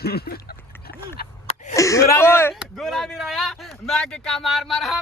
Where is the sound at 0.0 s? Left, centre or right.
Left.